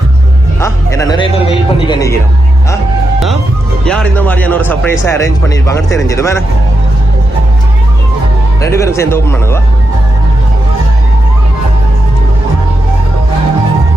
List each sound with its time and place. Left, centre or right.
0.6 s a man's voice: centre
3.8 s speech: centre
8.6 s speech: centre